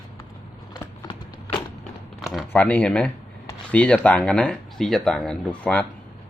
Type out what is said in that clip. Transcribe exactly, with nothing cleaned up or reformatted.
อ่ะ fast นี่เห็นไหม สีจะต่างกันนะ สีจะต่างกันดู fast.